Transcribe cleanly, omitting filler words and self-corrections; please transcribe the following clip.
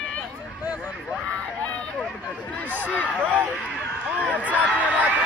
This shit, bro. Oh, I'm talking like.